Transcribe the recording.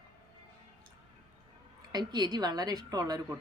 എനിക്ക് എരി വളരെ ഇഷ്ടമുള്ളൊരു.